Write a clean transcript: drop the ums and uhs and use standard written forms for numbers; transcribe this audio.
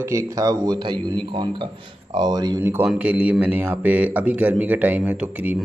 Cake था वो था यूनिकॉर्न का, और यूनिकॉर्न के लिए मैंने यहाँ पे अभी गर्मी का टाइम है तो क्रीम।